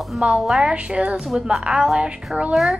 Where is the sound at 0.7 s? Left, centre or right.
Right.